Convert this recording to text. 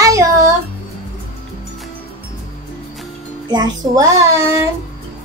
Tayo. Last one.